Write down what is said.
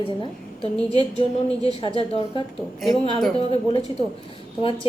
না তো নিজের জন্য নিজে সাজা দরকার তো। এবং আমি তোমাকে বলেছি তো, তোমার।